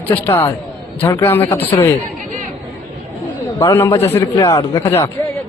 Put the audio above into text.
চেষ্টা ঝাড়গ্রাম একাদশের হয়ে 12 নম্বর জার্সির প্লেয়ার, দেখা যাক।